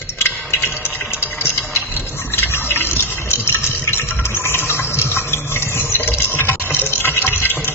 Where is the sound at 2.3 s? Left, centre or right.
Left.